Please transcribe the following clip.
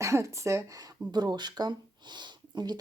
Це брошка від